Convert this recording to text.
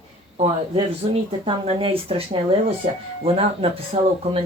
О, ви розумієте, там на неї страшне лилося, вона написала в коментарі.